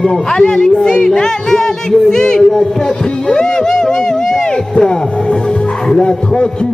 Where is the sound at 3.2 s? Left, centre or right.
Left.